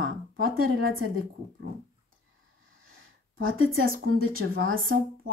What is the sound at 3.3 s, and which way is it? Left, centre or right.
Speech, right.